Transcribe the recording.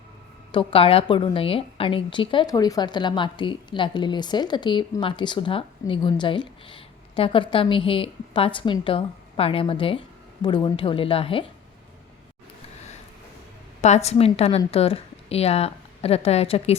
तो काळा पडू नये आणि जी काय थोडीफार त्याला माती लागलेली असेल तर ती मातीसुद्धा निघून जाईल. त्याकरता मी हे 5 मिनटं पाण्यामध्ये बुडवून ठेवलेलं आहे. 5 मिनटानंतर या रताळ्याच्या.